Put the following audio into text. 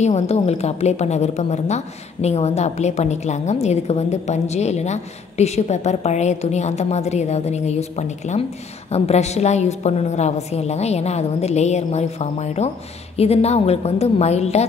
வந்து உங்களுக்கு அப்ளை பண்ண விருப்பம் இருந்தால் நீங்கள் வந்து அப்ளை பண்ணிக்கலாங்க. இதுக்கு வந்து பஞ்சு இல்லைனா டிஷ்யூ பேப்பர், பழைய துணி அந்த மாதிரி ஏதாவது நீங்கள் யூஸ் பண்ணிக்கலாம். ப்ரஷ்லாம் யூஸ் பண்ணணுங்கிற அவசியம் இல்லைங்க. ஏன்னா அது வந்து லேயர் மாதிரி ஃபார்ம் ஆகிடும். இதுனா உங்களுக்கு வந்து மைல்டாக.